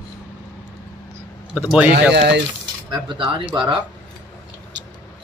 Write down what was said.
बोलिए क्या? गाइस, मैं बता नहीं पा रहा।